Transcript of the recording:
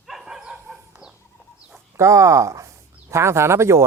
ก็ ทางสาธารณประโยชน์